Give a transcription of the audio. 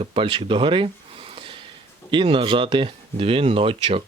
Пальчик догори і нажати дзвіночок.